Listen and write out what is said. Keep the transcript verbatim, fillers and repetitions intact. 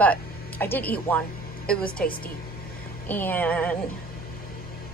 But I did eat one. It was tasty. And